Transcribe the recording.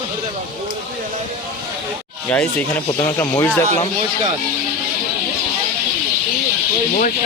Guys, এখানে প্রথমে একটা মহিষ দেখলাম।